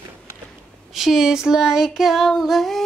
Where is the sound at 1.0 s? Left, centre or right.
Centre.